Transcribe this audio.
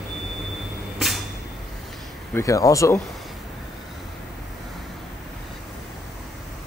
We can also